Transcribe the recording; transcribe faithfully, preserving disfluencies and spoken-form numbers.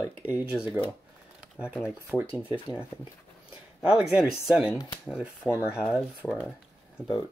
Like ages ago. Back in like fourteen fifteen, I think. Alexander Semin, another former Hab for about